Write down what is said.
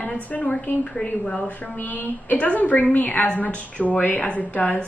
And it's been working pretty well for me. It doesn't bring me as much joy as it does